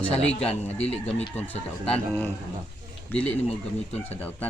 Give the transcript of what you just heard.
Saligan nga dili gamiton sa dautan. Dili nimo gamiton sa dautan.